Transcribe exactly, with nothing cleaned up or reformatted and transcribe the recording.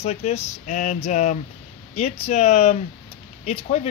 Like this, and um, it um, it's quite.